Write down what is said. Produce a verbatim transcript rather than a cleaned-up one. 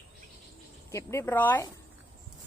เก็บเรียบร้อย